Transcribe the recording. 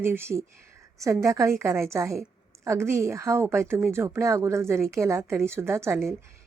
दिवशी संध्याकाळी करायचा आहे. अगदी हा उपाय तुम्ही झोपण्या अगोदर जरी केला तरीसुद्धा चालेल.